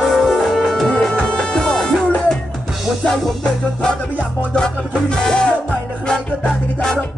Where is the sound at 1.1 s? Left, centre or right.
Centre.